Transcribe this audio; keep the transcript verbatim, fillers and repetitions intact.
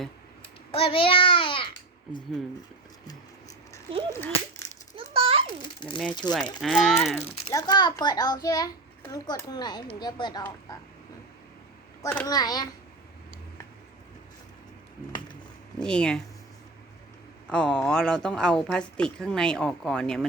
เปิดไม่ได้อ่ะ อือหือ ลูกบอล เดี๋ยวแม่ช่วย อ่า แล้วก็เปิดออกใช่ไหมมันกดตรงไหนถึงจะเปิดออกอ่ะ กดตรงไหนอ่ะ นี่ไง อ๋อ เราต้องเอาพลาสติกข้างในออกก่อนเนี่ยมัน